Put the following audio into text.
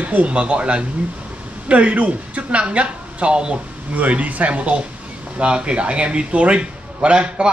Cùm mà gọi là đầy đủ chức năng nhất cho một người đi xe mô tô, và kể cả anh em đi touring. Và đây các bạn.